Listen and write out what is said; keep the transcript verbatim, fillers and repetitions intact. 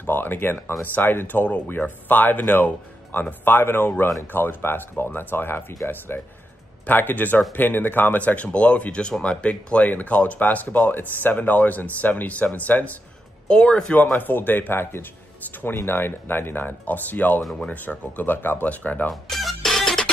And again, on the side in total, we are five and oh on the five and oh run in college basketball. And that's all I have for you guys today. Packages are pinned in the comment section below. If you just want my big play in the college basketball, it's seven dollars and seventy-seven cents. Or if you want my full day package, it's twenty-nine ninety-nine. I'll see y'all in the winner's circle. Good luck. God bless. Grind on.